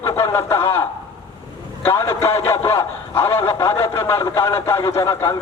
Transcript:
ಕೊಂಡಂತಹ ಕಾರಣಕ್ಕಾಗಿ ಅಥವಾ ಆವಾಗ ಪಾದಯಾತ್ರೆ ಮಾಡಿದ ಕಾರಣಕ್ಕಾಗಿ ಜನ ಕಾಂಗ್ರೆಸ್.